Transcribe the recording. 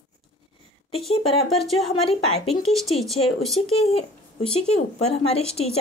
देखिए बराबर जो हमारी पाइपिंग की स्टिच है उसी के ऊपर हमारी स्टिच।